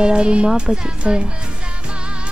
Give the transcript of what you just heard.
Adalah rumah pakcik saya.